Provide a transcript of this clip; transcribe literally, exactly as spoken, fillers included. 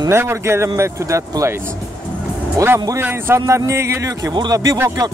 Never getting back to that place. Ulan buraya insanlar niye geliyor ki? Burada bir bok yok.